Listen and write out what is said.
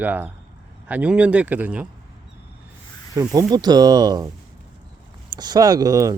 한 6년 됐거든요. 그럼 봄부터 수확은.